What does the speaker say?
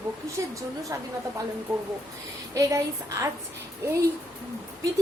কিসের জন্য স্বাধীনতা পালন করব? এ গাইস, আজ এই।